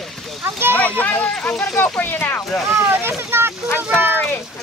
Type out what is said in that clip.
I'm getting All right, Tyler, I'm gonna go for you now. Oh, this is not cool, I'm sorry.